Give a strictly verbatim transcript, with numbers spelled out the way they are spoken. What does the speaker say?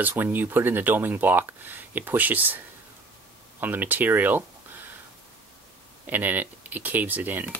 When you put it in the doming block, it pushes on the material and then it, it caves it in.